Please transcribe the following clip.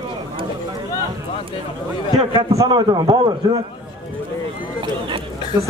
Kel, katta salom aytaman. Bobur, jo'nat.